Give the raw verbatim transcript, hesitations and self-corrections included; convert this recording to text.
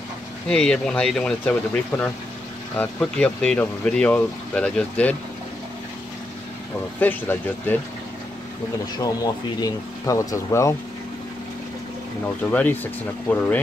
Hey everyone, how you doing? It's Ed with the Reefpreneur. Uh, quickie update of a video that I just did, of a fish that I just did. We're gonna show them off eating pellets as well. He knows already, six and a quarter inch.